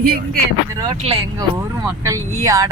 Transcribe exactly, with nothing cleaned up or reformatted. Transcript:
எங்க இந்த ரோட்ல எங்க ஒரு மக்கள் ஈ ஆட.